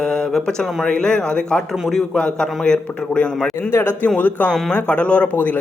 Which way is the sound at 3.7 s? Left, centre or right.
Left.